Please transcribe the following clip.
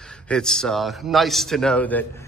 It's nice to know that